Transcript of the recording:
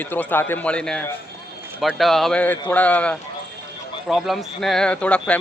મિત્રો સાથે મળીને. બટ હવે થોડા પ્રોબ્લેમ્સને થોડાક.